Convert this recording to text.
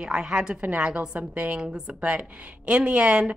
I had to finagle some things, but in the end,